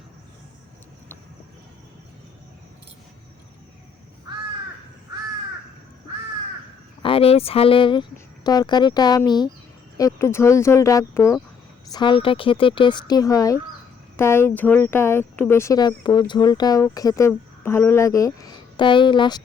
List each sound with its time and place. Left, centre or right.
7.0 s speech: centre